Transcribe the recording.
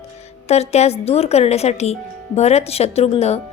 तर त्यास दूर करण्यासाठी भरत, शत्रुघ्न.